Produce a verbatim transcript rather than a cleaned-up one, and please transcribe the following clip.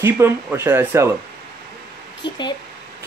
Keep him or should I sell him? Keep it.